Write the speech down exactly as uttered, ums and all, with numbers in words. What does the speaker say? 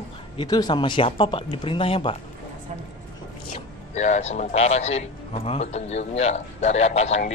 Itu sama siapa, Pak, diperintahnya, Pak? Ya, sementara sih Heeh. petunjuknya dari atasan.